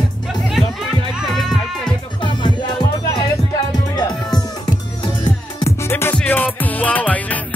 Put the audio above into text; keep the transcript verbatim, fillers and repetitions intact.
I tell you, I tell you to come and Yeah, what the hell you gotta do here? Let me see how poor whining.